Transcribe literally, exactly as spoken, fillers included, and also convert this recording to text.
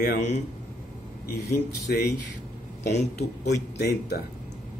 Um e vinte e seis ponto oitenta.